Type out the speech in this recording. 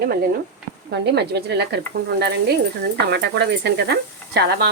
మళ్ళీ చూడండి, మధ్య మధ్యలో ఇలా కలుపుకుంటూ ఉండాలండి. ఇంకా చూడండి, టమాటా కూడా వేసాను కదా, చాలా బాగుంది.